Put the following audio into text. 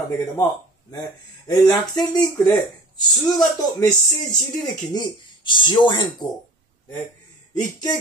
なんだけども、ね、楽天リンクで通話とメッセージ履歴に仕様変更。ね、一定